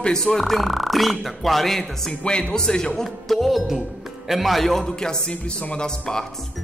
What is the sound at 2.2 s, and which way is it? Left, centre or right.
Speech, centre.